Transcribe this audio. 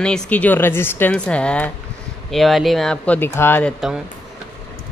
इसकी जो रेजिस्टेंस है ये वाली मैं आपको दिखा देता हूँ।